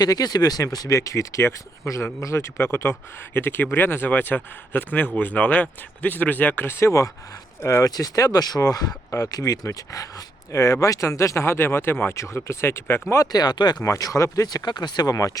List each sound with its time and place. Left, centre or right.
0.0 s speech: left
7.9 s speech: left
13.3 s speech: left
13.8 s speech: left